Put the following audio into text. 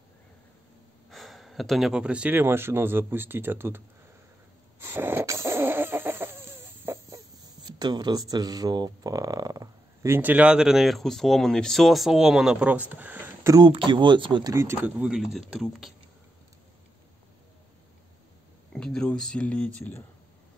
А то меня попросили машину запустить, а тут... Это просто жопа. Вентиляторы наверху сломаны, все сломано просто. Трубки, вот, смотрите, как выглядят трубки. Гидроусилителя.